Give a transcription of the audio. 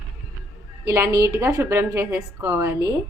ఇలా నీట్గా శుభ్రం చేసేసుకోవాలి.